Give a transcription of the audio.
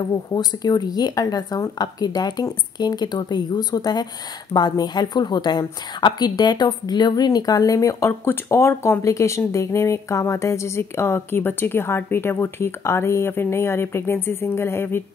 वो हो सके। और ये अल्ट्रासाउंड आपकी डेटिंग स्कैन के तौर पे यूज़ होता है, बाद में हेल्पफुल होता है आपकी date of delivery निकालने में और कुछ और कॉम्प्लिकेशन देखने में काम आता है, जैसे कि बच्चे की हार्ट बीट है वो ठीक आ रही है या फिर नहीं आ रही है, प्रेगनेंसी सिंगल है या फिर।